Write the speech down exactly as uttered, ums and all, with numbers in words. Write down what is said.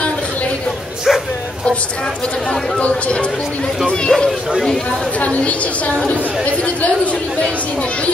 Maanden geleden op straat met een manke pootje en toen kon hij nog niet vliegen. Nu gaan we gaan een liedje samen doen. Ik vind het leuk als jullie meezingen. Wil